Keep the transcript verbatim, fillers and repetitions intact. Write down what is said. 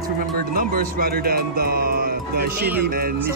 Remember the numbers rather than the the Shini and.